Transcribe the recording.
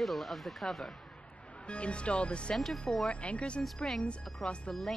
Middle of the cover. Install the center four anchors and springs across the length.